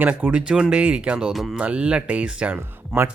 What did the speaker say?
ഇങ്ങനെ കുടിച്ചുകൊണ്ടേ ഇരിക്കാൻ തോന്നും, നല്ല ടേസ്റ്റാണ്.